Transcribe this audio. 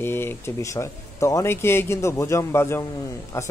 এই একটি বিষয়। তো অনেকে কিন্তু বোজম বাজম।